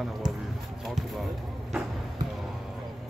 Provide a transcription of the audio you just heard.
Of what we talked about.